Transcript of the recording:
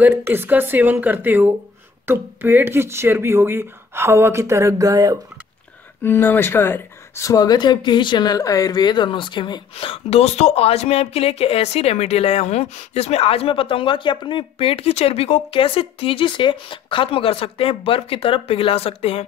अगर इसका सेवन करते हो तो पेट की चर्बी होगी हवा की तरह गायब। नमस्कार, स्वागत है आपके ही चैनल आयुर्वेद और नुस्खे में। दोस्तों, आज मैं आपके लिए एक ऐसी रेमेडी लाया हूं जिसमें आज मैं बताऊंगा कि अपने पेट की चर्बी को कैसे तेजी से खत्म कर सकते हैं, बर्फ की तरह पिघला सकते हैं।